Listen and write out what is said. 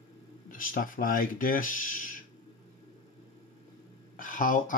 The stuff like this. How